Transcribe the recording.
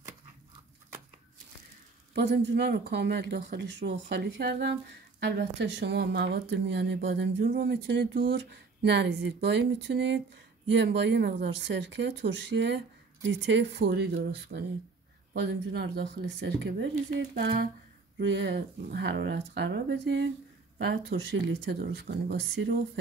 بادمجون ها رو کامل داخلش رو خالی کردم. البته شما مواد میانه بادمجون رو می‌تونید دور نریزید. با این می‌تونید با یه مقدار سرکه ترشی لیته فوری درست کنید. بادمجون ها رو داخل سرکه بریزید و روی حرارت قرار بدید و ترشی لیته درست کنید با سیر و.